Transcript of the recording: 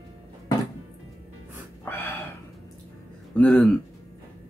오늘은.